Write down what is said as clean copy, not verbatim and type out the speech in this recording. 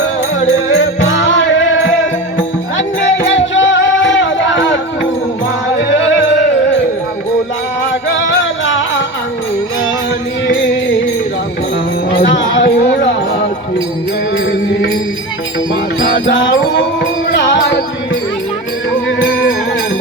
पाये, धन्य यशोदा तू माये, रांगू लागला अंगणी, रांगू जाऊळाची वेणी, माता जाऊळाची.